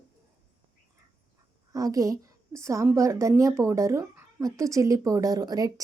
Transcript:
ಹಾಗೆ ಸಾಂಬಾರು ಧನಿಯಾ ಪೌಡರು ಮತ್ತು chilli powder, red.